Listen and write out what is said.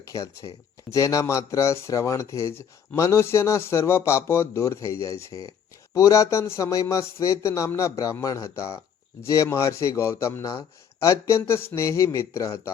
પ્રખ્યાત છે, જેના માત્ર શ્રવણથી જ મનુષ્યના સર્વ પાપો દૂર થઈ જાય છે. પુરાતન સમયમાં શ્વેત નામના બ્રાહ્મણ હતા, જે મહર્ષિ ગૌતમના અત્યંત સ્નેહી મિત્ર હતા.